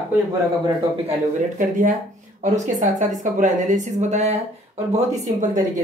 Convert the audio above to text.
आपको ये पूरा का पूरा टॉपिक एलोबरेट कर दिया है और उसके साथ साथ इसका पूरा एनालिसिस बताया है और बहुत ही सिंपल तरीके।